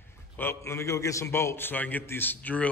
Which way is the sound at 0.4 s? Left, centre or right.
Centre.